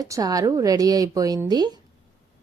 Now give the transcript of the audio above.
చారు రెడీ అయిపోయింది.